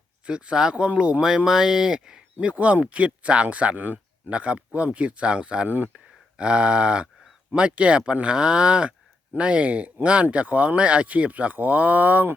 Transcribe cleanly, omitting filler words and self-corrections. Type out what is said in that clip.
ศึกษาความรู้ใหม่ๆ มีความคิดสร้างสรรค์นะครับ ความคิดสร้างสรรค์ มาแก้ปัญหาในงานเจ้าของในอาชีพเจ้าของ